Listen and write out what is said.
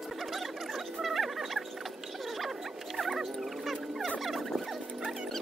(no speech)